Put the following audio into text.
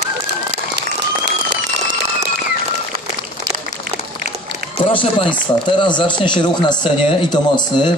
Proszę Państwa, teraz zacznie się ruch na scenie i to mocny.